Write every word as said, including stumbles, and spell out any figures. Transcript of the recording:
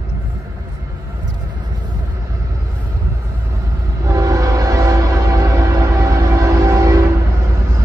(no speech)